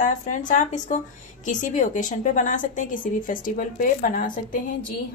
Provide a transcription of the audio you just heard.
है। फ्रेंड्स, आप इसको किसी भी ओकेशन पे बना सकते हैं, किसी भी फेस्टिवल पे बना सकते हैं। जी।